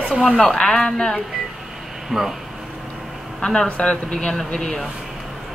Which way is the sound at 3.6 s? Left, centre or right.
Left.